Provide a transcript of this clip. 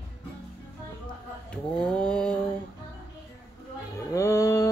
Two.